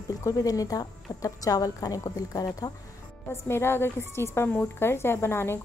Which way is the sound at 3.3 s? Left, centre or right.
Left.